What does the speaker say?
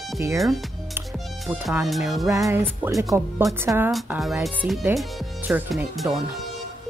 There. Put on my rice, put little butter. Alright, see it there? Turkey neck done.